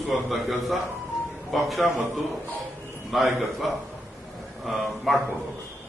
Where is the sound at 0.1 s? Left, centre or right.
Centre.